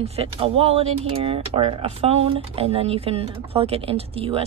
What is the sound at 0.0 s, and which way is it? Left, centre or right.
Speech, centre.